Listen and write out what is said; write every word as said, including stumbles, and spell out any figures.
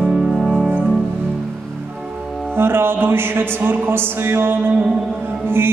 Raduj się, córko Syjonu, i